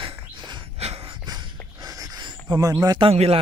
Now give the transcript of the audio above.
ประมาณว่าตั้งเวลา